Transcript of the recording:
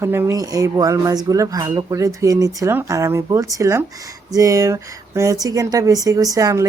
এখন আমি এই বোয়াল মাছগুলো ভালো করে ধুয়ে নিচ্ছিলাম। আর আমি বলছিলাম যে চিকেনটা বেশি বেশি আনলে।